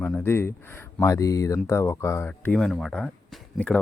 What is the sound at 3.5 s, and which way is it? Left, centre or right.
Speech, centre.